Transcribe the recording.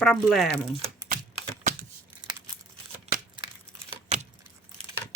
Проблему.